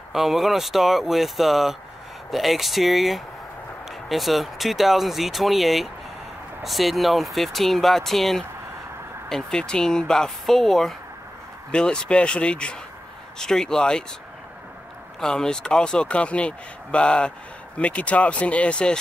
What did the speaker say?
We're going to start with the exterior. It's a 2000 Z28 sitting on 15 by 10 and 15 by 4 billet specialty street lights. It's also accompanied by Mickey Thompson SS.